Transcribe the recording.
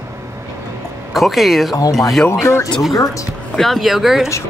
Cookies. Oh my yogurt. Yogurt? You have yogurt?